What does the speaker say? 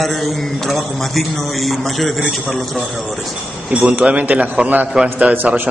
Un trabajo más digno y mayores derechos para los trabajadores. Y puntualmente en las jornadas que van a estar desarrollando.